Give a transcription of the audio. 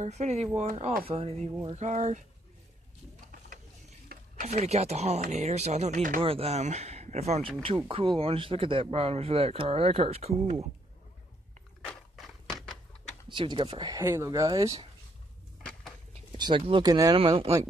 Infinity War, all Infinity War cars. I've already got the Haulinator, so I don't need more of them. But I found some two cool ones. Look at that bottom for that car. That car's cool. Let's see what they got for Halo, guys. It's like looking at them, I don't like